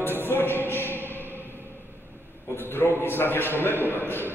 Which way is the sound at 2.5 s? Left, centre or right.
Left.